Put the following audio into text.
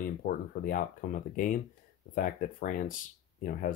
Important for the outcome of the game. The fact that France, has